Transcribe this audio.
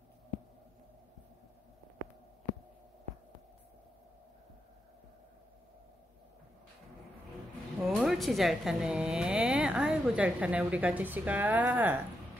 옳지, 잘 타네. 아이고, 잘 타네, 우리 가지씨가.